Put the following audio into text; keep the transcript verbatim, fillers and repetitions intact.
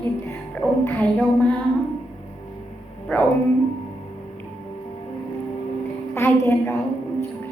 พระองค์ไถ่เรามา พระองค์ ตายแทนเรา